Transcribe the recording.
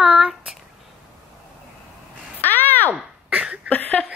Ow!